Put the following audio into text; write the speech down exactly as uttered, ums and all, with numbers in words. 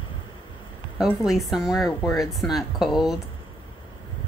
Hopefully somewhere where it's not cold.